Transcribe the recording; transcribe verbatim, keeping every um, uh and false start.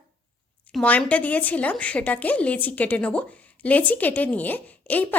ময়ামটা দিয়েছিলাম সেটাকে লেচি কেটে নেব। লেচি কেটে নিয়ে এই।